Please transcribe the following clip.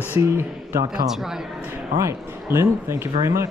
C.com. That's right. All right, Lynn, thank you very much.